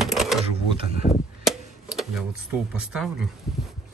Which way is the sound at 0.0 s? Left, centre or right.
Centre.